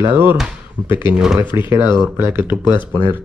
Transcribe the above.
Un pequeño refrigerador para que tú puedas poner.